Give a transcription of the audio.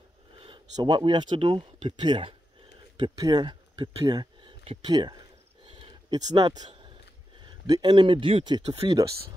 So what we have to do, prepare, prepare, prepare, prepare. It's not the enemy duty to feed us.